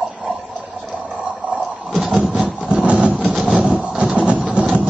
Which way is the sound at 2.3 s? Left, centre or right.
Right.